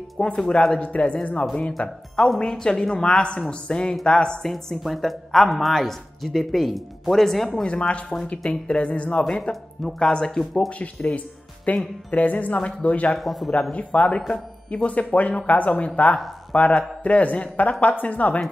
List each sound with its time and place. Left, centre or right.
0.4 s speech: centre
0.7 s speech: left; by 7.6 s centre
7.6 s speech: left
9.5 s speech: centre
10.7 s a woman's voice: left
13.2 s speech: centre
13.5 s speech: centre
14.3 s a man's voice: left